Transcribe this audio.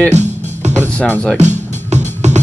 What it sounds like.